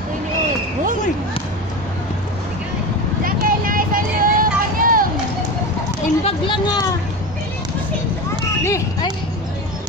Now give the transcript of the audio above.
Uy! Imbag lang ah. Ni, ay.